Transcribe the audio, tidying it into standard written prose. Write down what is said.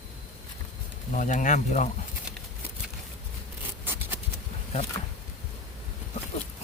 หน่อยางงามพี่น้อง ครับ